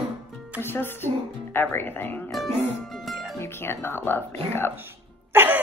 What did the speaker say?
It's just everything is, you can't not love makeup.